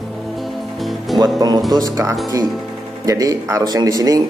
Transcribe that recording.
Buat pemutus ke aki. Jadi arus yang di sini